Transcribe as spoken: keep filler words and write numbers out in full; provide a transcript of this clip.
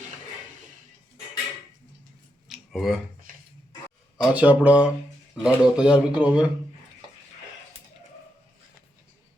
હવે આ છે આપણા લાડવા તૈયાર મિત્રો. હવે.